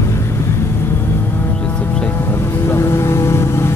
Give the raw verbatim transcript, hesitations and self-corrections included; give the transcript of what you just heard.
Może chcę przejść na lewą stronę.